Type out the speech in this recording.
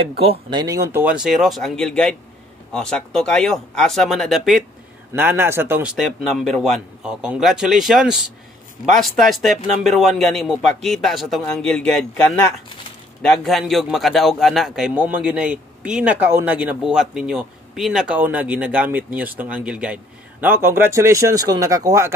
Ko nainingon 210 sa angle guide. O, sakto kayo. Asa man na dapit nana sa tong step number 1. O, congratulations. Basta step number 1 gani mo pakita sa tong angle guide kana daghan gyud makadaog ana kay mo man gyud pinakauna ginabuhat ninyo, pinakauna ginagamit ninyo sa tong angle guide. No, congratulations kung nakakuha.